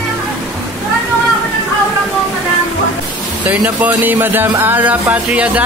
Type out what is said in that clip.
Ano nga ako ng aura mo, madam? Turn na po ni Madam Ara Patria.